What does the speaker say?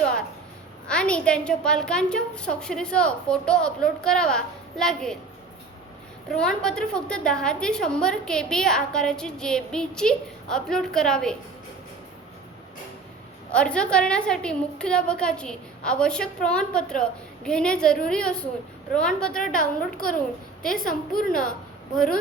आणि त्यांच्या पालकांच्या स्वाक्षरीसह फोटो अपलोड करावा लागेल. प्रमाणपत्र फक्त 10 ते 100 KB आकाराचे JPG upload करावे. अर्ज करण्यासाठी मुख्याध्यापकाची आवश्यक प्रमाणपत्र घेणे जरुरी असून प्रमाणपत्र डाउनलोड करून ते संपूर्ण भरून.